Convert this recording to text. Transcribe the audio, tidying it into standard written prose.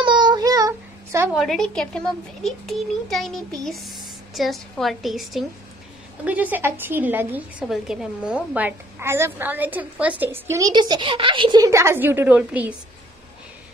More here. So I've already kept him a very teeny tiny piece just for tasting. अगर जो उसे अच्छी लगी, so we'll give him more, but as of now, let him first taste. You need to say, I didn't ask you to roll, please.